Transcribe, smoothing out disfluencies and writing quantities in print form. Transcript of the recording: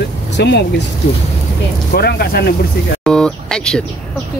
Semua pergi situ. Okey. Korang kat sana bersihkan. Action. Okey.